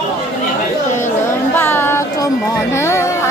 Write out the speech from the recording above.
Ces lawv npaj rau mov na.